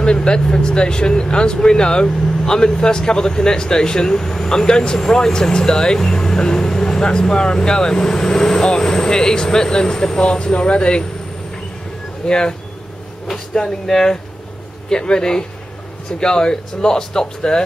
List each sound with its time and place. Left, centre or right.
0.0 s speech: left
12.3 s speech: left